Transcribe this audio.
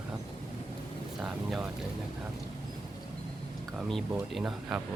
ครับ สามยอดเลยนะครับ ก็มีโบสถ์อีกเนาะครับผม